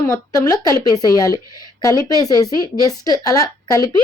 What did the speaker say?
మొత్తంలో కలిపేసేయాలి. కలిపేసేసి జస్ట్ అలా కలిపి.